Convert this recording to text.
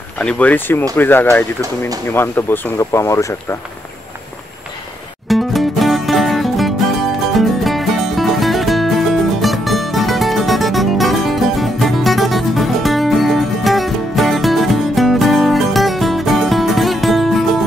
आणि बरीचशी मोकळी जागा आहे जिथे तुम्ही निवांत बसून गप्पा मारू शकता.